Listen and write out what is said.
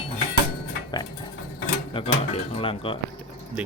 แปะ แล้วก็เดี๋ยวข้างล่างก็ดึง